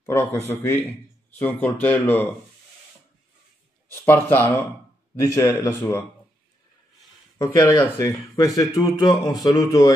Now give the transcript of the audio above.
Però questo qui, su un coltello spartano, dice la sua. Ok ragazzi, questo è tutto, un saluto.